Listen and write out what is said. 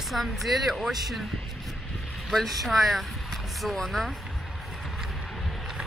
На самом деле очень большая зона.